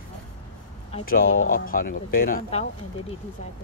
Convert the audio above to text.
rau 2023 na.